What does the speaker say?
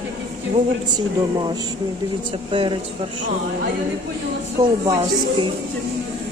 Голубці домашні, дивіться, перець фарширований, ковбаски.